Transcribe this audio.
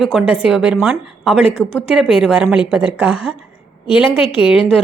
கொண்ட சிவபெருமான் அவளுக்கு புத்திர பேறு வரமளிப்பதற்காக இலங்கைக்கு.